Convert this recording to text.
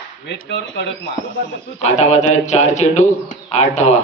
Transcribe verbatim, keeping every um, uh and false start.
Weight कर, कडक मार. आता मात्र चार चेंडू, आठ धावा.